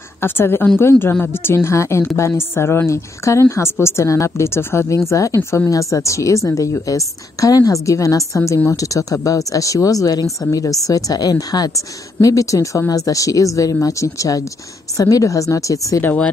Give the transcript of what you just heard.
After the ongoing drama between her and Bernice Saroni, Karen has posted an update of how things are, informing us that she is in the US. Karen has given us something more to talk about as she was wearing Samidoh's sweater and hat, maybe to inform us that she is very much in charge. Samidoh has not yet said a word.